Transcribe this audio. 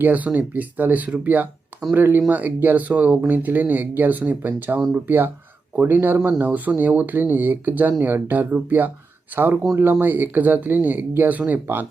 1145 રૂપિયા, અમરેલીમાં 1119થી લઈને 1155 રૂપિયા, કોડીનારમાં 990થી લઈને 1018 રૂપિયા, સાવરકુંડલામાં 1000થી લઈને 1105.